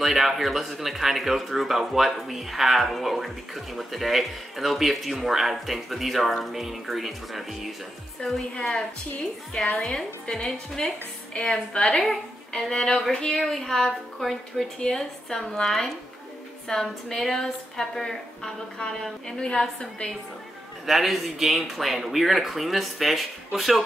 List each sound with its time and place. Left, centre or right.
0.0 s speech: centre
8.2 s a woman's voice: centre
12.0 s a woman's voice: centre
20.8 s speech: centre